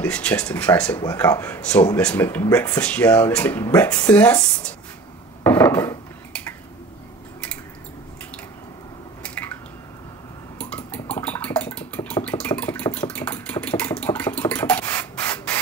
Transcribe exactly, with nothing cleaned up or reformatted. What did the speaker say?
This chest and tricep workout. So let's make the breakfast, yo. Let's make the breakfast.